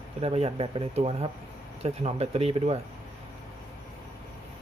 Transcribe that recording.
จะได้ประหยัดแบตไปในตัวนะครับ จะถนอมแบตเตอรี่ไปด้วย